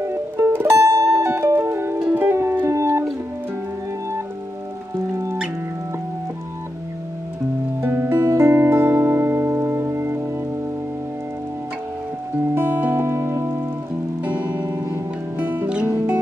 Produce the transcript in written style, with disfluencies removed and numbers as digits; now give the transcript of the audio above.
(no speech)